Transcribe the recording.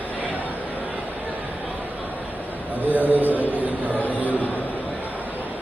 மரியாதை செலுத்துகின்ற வகையில்.